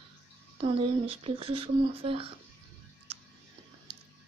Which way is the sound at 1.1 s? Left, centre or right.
Centre.